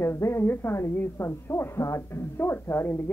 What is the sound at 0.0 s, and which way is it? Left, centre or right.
A woman's voice, left.